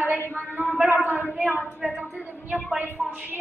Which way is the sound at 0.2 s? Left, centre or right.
Left.